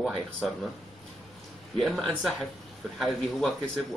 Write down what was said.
هيخسرنا، يا اما انسحب. في الحالة دي هو كسب.